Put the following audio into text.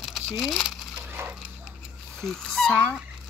Aqui. Fixar.